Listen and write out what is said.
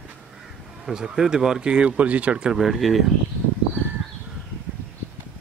अच्छा, फिर दीवार के ऊपर जी चढ़कर बैठ गई है।